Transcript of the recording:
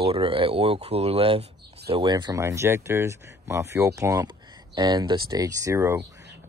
Order an oil cooler left. Still waiting for my injectors, my fuel pump, and the stage 0.